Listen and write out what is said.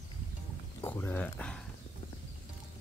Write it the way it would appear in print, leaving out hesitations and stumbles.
これ。